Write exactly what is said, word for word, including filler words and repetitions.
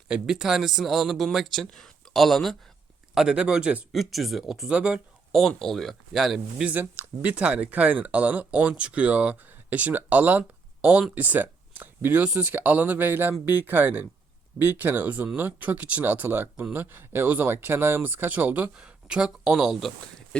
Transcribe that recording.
E, bir tanesinin alanı bulmak için alanı adede böleceğiz. üç yüzü otuza böl, on oluyor. Yani bizim bir tane karenin alanı on çıkıyor. E şimdi alan on ise biliyorsunuz ki alanı verilen bir karenin bir kenar uzunluğu kök içine atılarak bulunur. E o zaman kenarımız kaç oldu? Kök on oldu. E